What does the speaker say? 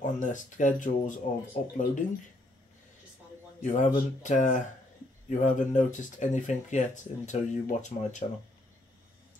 On their schedules of uploading. You haven't noticed anything yet until you watch my channel.